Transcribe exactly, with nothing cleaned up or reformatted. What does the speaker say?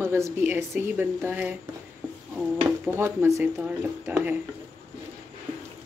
मगज़ भी ऐसे ही बनता है और बहुत मज़ेदार लगता है।